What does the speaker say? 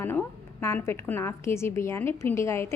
మనం నానబెట్టుకున్న half KG బియ్యాన్ని పిండిగా అయితే.